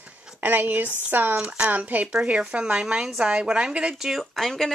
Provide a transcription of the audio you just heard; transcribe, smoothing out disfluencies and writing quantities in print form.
And I used some paper here from My Mind's Eye. What I'm going to do, I'm going to